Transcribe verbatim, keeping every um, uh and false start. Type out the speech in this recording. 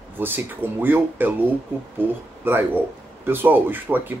Você que, como eu, é louco por drywall. Pessoal, eu estou aqui.